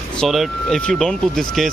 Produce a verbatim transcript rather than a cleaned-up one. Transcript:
So that if you don't put this case.